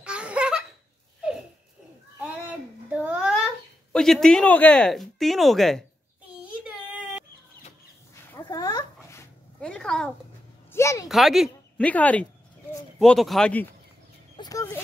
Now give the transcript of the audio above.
अरे दो। ओ ये तीन हो गए, तीन हो गए। तीन। खाओ। खागी? नहीं खा रही वो तो खागी। उसको।